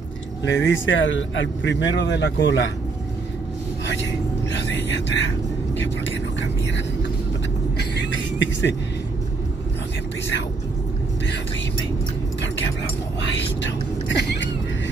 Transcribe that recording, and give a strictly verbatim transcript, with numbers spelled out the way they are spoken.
Le dice al, al primero de la cola, oye, lo de allá atrás, que por qué no cambiaron de cola. Dice, no han empezado, pero dime, ¿por qué hablamos bajito?